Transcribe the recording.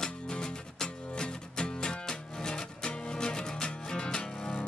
(no speech)